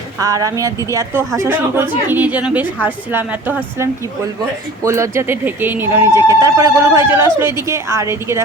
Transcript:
আর আমি আর দিদি এত হাসা শুরু করেছি, কি নিয়ে যেন বেশ হাসছিলাম, এত হাসছিলাম কি বলবো, ও লজ্জাতে ঢেকেই নিল নিজেকে। তারপরে গোলু ভাই চলে আসলো এদিকে, আর এদিকে।